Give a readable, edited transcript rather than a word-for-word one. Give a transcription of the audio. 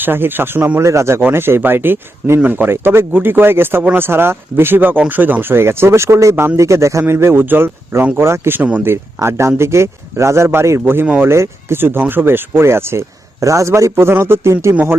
শাহীর শাসনামলে রাজা গণেশ এই বাড়িটি নির্মাণ করে। তবে গুটি কয়েক স্থাপনা ছাড়া বেশিরভাগ অংশই ধ্বংস হয়ে গেছে। প্রবেশ করলেই বাম দিকে দেখা মিলবে উজ্জ্বল রং করা কৃষ্ণ মন্দির, আর ডান দিকে রাজার বাড়ির বহিমহলের কিছু ধ্বংসাবশেষ পড়ে আছে। রাজবাড়ি প্রধানত তিনটি মহল।